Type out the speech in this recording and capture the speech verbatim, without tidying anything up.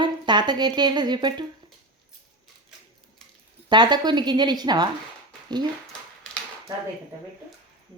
తాతకి ఎట్లా ఎట్లా చూపెట్టు. తాత కొన్ని గింజలు ఇచ్చినావా? ఇయ్యు. తాతయ్య పెట్టు.